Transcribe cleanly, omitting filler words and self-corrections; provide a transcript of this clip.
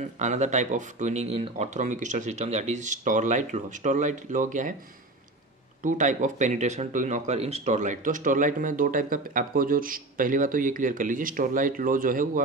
Another type of twinning in orthorhombic crystal system that is Starlight law. Starlight law क्या है? Two type of penetration twin occur in staurolite. तो स्टोरलाइट में दो type का आपको जो पहली बात तो ये क्लियर कर लीजिए, स्टोरलाइट लॉ जो है वो।